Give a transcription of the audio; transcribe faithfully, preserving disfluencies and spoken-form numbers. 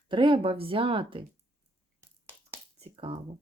Треба взяти. Цікаво.